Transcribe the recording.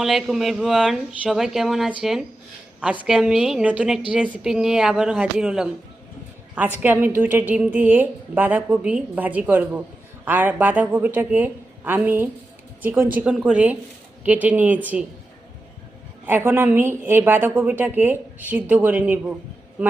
আলাইকুম এভরিওয়ান, সবাই কেমন আছেন? আজকে আমি নতুন একটি রেসিপি নিয়ে আবারও হাজির হলাম। আজকে আমি দুইটা ডিম দিয়ে বাঁধাকপি ভাজি করব। আর বাঁধাকপিটাকে আমি চিকন চিকন করে কেটে নিয়েছি। এখন আমি এই বাঁধাকপিটাকে সিদ্ধ করে নেব।